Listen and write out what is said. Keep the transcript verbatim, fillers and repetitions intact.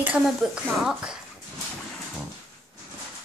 Become a bookmark.